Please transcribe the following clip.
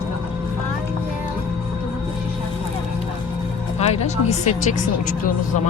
Hayır aşkım, hissedeceksin uçtuğumuz zaman.